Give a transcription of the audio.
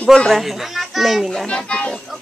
बोल रहे हैं, नहीं मिला है अभी तक।